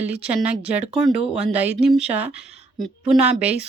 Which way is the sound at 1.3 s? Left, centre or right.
Centre.